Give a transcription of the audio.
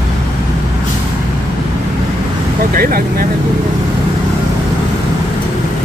Coi kỹ lại giùm em.